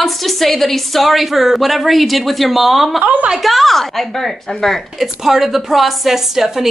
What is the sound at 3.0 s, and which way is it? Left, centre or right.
Speech, right.